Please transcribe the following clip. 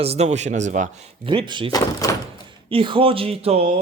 Znowu się nazywa Grip Shift i chodzi to.